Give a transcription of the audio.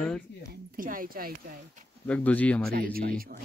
चाय चाय चाय। रख दो जी, हमारी है जी।